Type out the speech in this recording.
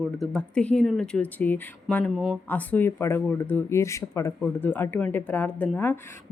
భక్తిహీనులను చూచి మనము అసూయ పడకూడదు, ఈర్ష్య పడకూడదు. అటువంటి ప్రార్థన.